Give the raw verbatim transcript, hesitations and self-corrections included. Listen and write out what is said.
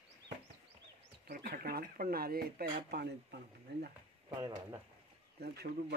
पर खटना तो पड़ना रे पे पानी पानी ना। पानी पाना। छोटू।